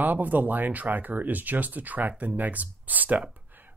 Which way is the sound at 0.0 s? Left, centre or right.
Right.